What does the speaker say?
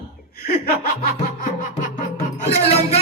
अरे लंका।